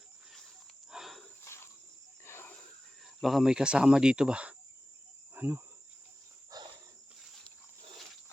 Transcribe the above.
Baka may kasama dito ba? Ano?